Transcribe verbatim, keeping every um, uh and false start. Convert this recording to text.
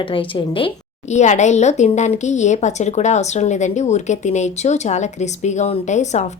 Try చేయండి. ఈ అడైల్లో తినడానికి ఏ పచ్చడి కూడా అవసరం లేదండి, ఊరికే తినేయచ్చు. చాలా క్రిస్పీగా ఉంటాయి, సాఫ్ట్.